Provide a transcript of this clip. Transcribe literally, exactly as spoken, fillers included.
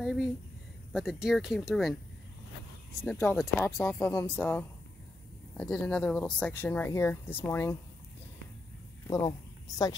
Maybe, but the deer came through and snipped all the tops off of them, so I did another little section right here this morning. Little section.